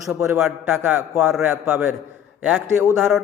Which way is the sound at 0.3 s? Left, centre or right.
Centre.